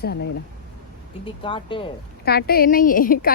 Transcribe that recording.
झालं हिला. किती काटे. काटे नाहीये.